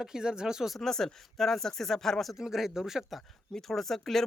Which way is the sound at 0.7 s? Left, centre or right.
Centre.